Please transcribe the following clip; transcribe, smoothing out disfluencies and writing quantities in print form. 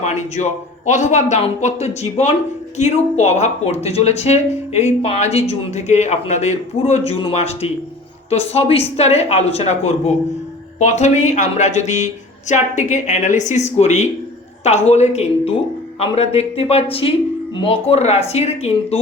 বাণিজ্য অথবা দাম্পত্য জীবন কীরূপ প্রভাব পড়তে চলেছে এই 5ই জুন থেকে আপনাদের পুরো জুন মাসটি, তো সবিস্তারে আলোচনা করব। প্রথমেই আমরা যদি চারটিকে অ্যানালিসিস করি তাহলে কিন্তু আমরা দেখতে পাচ্ছি মকর রাশির কিন্তু।